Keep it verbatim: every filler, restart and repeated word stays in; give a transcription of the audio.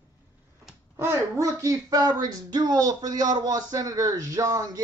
All right, rookie fabrics duel for the Ottawa Senators, Jean.